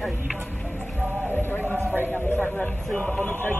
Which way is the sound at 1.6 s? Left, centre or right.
Right.